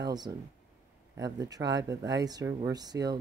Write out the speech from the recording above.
Of the tribe of Aser were sealed.